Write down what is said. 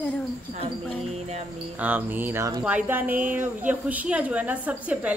आमीन आमीन आमीन आमीन। फ़ायदा ने ये खुशियाँ जो है ना सबसे पहले।